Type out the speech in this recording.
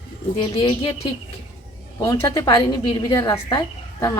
দিয়ে নিয়ে গিয়ে ঠিক পৌঁছাতে পারিনি বিড়বিড়ার রাস্তায়, তার।